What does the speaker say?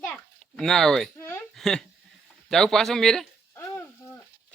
ના હોય. જાવું પાછું મેરે.